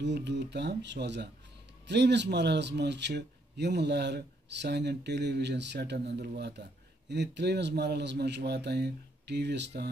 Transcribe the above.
دوٗر دوٗر تام سوزان۔ ترٛیٚیمِس مرحلس منٛز چھِ یِم لہرٕ سانٮ۪ن ٹیلی ویژن سیٹن اندر واتان، یعنی ترٛیٚیمِس مرحلس منٛز چھُ واتان یہِ ٹی وی یَس تام۔